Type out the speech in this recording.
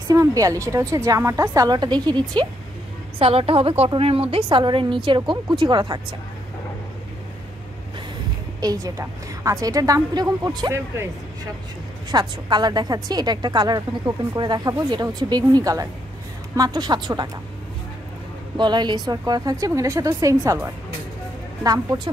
Maximum 42। এটা হচ্ছে জামাটা, সালোয়ারটা দেখিয়ে দিচ্ছি। সালোয়ারটা হবে কটনের মধ্যেই, সালোয়ারের নিচে এরকম কুচি করা থাকছে। এই যেটা। আচ্ছা, এটার দাম কিরকম পড়ছে? 700। কালার দেখাচ্ছি, এটা একটা কালার আপনাদেরকে ওপেন করে দেখাবো, যেটা হচ্ছে বেগুনি কালার, মাত্র 700 টাকা। গলায় লেস ওয়ার্ক করা থাকছে এবং এটার সাথেও সেম সালোয়ার, দাম পড়ছে।